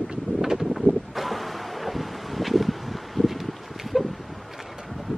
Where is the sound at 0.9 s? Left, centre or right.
Centre.